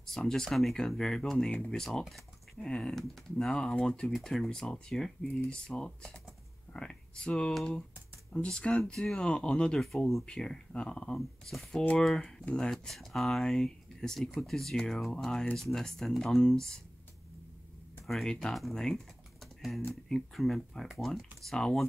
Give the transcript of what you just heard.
So I'm just gonna make a variable named result. And now I want to return result here. Result. All right. So I'm just gonna do another for loop here. So for let I is equal to 0, I is less than nums array dot length, and increment by 1. So I want